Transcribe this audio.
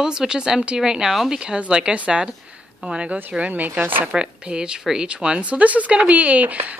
Which is empty right now because, like I said, I want to go through and make a separate page for each one. So this is going to be a